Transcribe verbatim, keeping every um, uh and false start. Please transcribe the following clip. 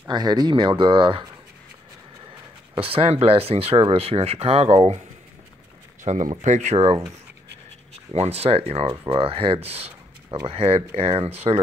I had emailed uh, a sandblasting service here in Chicago, send them a picture of one set, you know, of uh, heads, of a head and cylinder.